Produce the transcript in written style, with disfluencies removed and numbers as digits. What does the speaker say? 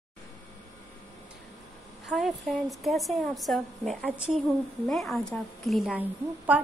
Hi friends, कैसे हैं आप सब? मैं अच्छी हूँ। मैं आज आपके लिए लाई हूँ।